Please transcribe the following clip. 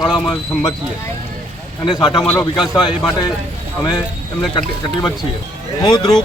કાઢવામાં સંમત છીએ અને સાઠંબાનો વિકાસ થાય એ માટે અમે એમને કટિબદ્ધ છીએ. હું ધ્રુવ.